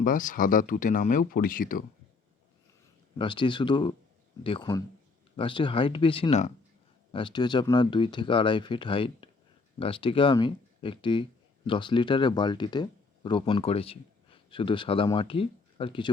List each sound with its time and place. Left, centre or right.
0.0 s speech: left
3.2 s speech: centre